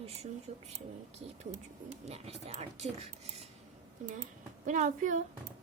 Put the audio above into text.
Şunu çok seviyorum ki çocuğum. Neyse artık. Bu ne? Bu ne yapıyor?